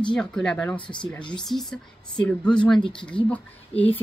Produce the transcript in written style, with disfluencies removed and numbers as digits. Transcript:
Dire que la balance, c'est la justice, c'est le besoin d'équilibre et